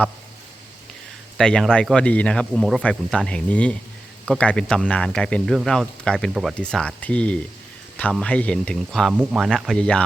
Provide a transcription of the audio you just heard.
แต่อย่างไรก็ดีนะครับ อุโมงค์รถไฟขุนตาลแห่งนี้ ก็กลายเป็นตำนานกลายเป็นเรื่องเล่ากลายเป็นประวัติศาสตร์ที่ ทำให้เห็นถึงความมุมานะพยายาม